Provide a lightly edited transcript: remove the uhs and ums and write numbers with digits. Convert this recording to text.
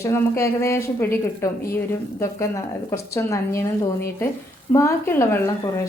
നമുക്ക് ഏകദേശം പിടി കിട്ടും. ഈ ഒരു ഇതൊക്കെ കുറച്ചൊന്ന് നനഞ്ഞെന്ന് തോന്നിയിട്ട് ബാക്കിയുള്ള വെള്ളം കുറേശ്ശെ.